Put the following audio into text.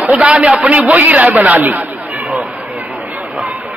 खुदा ने अपनी वही राय बना ली।